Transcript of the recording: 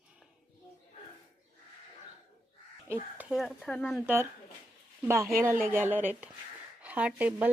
इथे नंतर बाहेर आले गॅलरीत. हा टेबल.